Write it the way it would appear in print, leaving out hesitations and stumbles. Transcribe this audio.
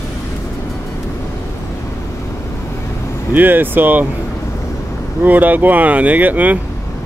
Yeah, so road are going, you get me?